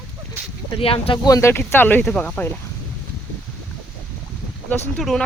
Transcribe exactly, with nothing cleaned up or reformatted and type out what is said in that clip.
तर हे आमचा गोंधळ किती चालू आहे इथं बघा. पहिला लसूण तुडवून.